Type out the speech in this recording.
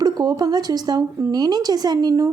ఇప్పుడు కోపంగా చూస్తావు? నేనేం చేశాను నిన్ను?